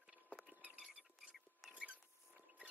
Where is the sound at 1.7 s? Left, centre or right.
Right.